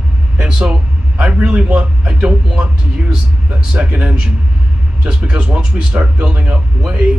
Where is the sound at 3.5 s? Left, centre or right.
Right.